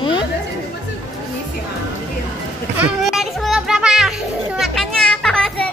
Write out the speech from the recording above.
Dari 10 berapa? Makannya apa maksudnya?